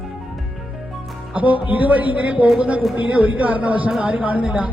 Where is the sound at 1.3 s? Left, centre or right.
Right.